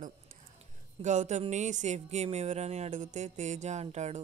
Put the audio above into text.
గౌతమ్ని safe game ఎవరని అడిగితే తేజ అంటాడు.